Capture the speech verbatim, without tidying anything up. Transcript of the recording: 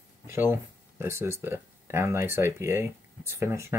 So this is the Damn Nice I P A. It's finished now.